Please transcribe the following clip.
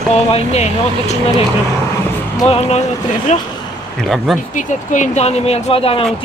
Ovaj, ne, onda ću na Rebro. Moram nazvat Rebro. Dobro. I pitat kojim danima, jel 2 dana u.